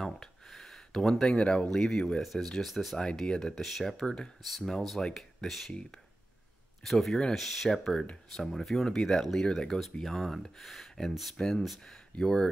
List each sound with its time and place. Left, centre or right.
0.0 s a sound: centre
1.2 s speech: centre
3.0 s speech: centre
3.5 s speech: centre
5.7 s speech: centre
6.8 s speech: centre